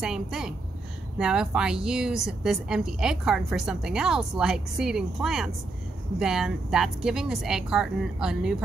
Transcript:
Same thing. Now, if I use this empty egg carton for something else, like seeding plants, then that's giving this egg carton a new